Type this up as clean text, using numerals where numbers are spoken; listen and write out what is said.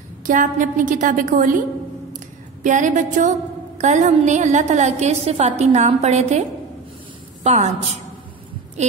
क्या आपने अपनी किताबें खोली? प्यारे बच्चों, कल हमने अल्लाह ताला के सिफाती नाम पढ़े थे 5।